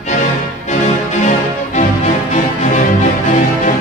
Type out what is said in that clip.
(no speech)